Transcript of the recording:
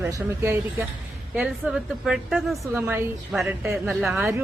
വിഷമിക്കാതിരിക്കുക. Elizabeth പെട്ടെന്ന് സുഖമായി വരട്ടെ, നല്ല.